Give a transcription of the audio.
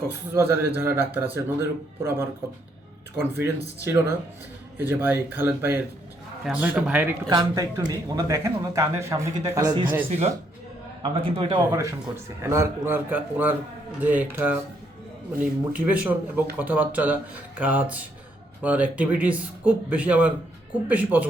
কক্সবাজারের যারা ডাক্তার আছে ওনাদের উপর আমার কনফিডেন্স ছিল না। এই যে ভাই খালেদ ভাইয়ের, হ্যাঁ, আমরা একটু ভাইয়ের একটু কানটা একটু নিই। ওনার দেখেন, ওনার কানের সামনে কিন্তু একটা সিস্ট ছিল, আমরা কিন্তু এটা অপারেশন করছি। হ্যাঁ। ওনার যে একটা মানে মোটিভেশন এবং কথাবার্তা, কাজ, ওনার অ্যাক্টিভিটিস খুব বেশি আমার খুব বেশি পছন্দ।